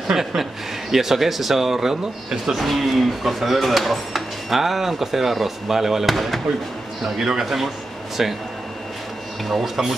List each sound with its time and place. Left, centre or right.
0.9 s speech: centre
2.6 s speech: centre
7.2 s a man's voice: centre
7.4 s speech: centre
9.5 s speech: centre